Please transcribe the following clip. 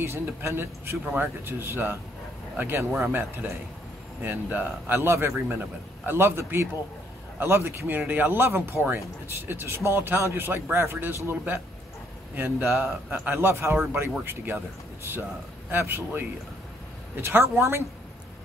Independent supermarkets is, again, where I'm at today. And I love every minute of it. I love the people. I love the community. I love Emporium. It's a small town, just like Bradford is a little bit. And I love how everybody works together. It's absolutely, it's heartwarming.